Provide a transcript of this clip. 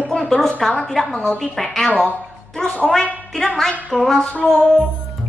Hukum terus karena tidak mengerti PR loh. Terus Owe tidak naik kelas loh.